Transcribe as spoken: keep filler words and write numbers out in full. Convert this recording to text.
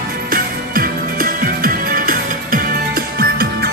(no speech)